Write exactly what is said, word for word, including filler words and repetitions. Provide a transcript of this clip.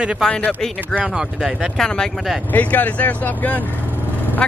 If I end up eating a groundhog today, that'd kind of make my day. He's got his airsoft gun. I